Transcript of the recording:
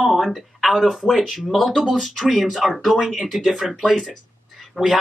Out of which multiple streams are going into different places. We have